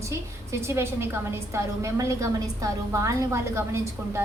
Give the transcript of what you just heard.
సిచ్యువేషన్ని గమనిస్తారు, మిమ్మల్ని గమనిస్తారు, వాళ్ళని వాళ్ళు గమనించుకుంటారు.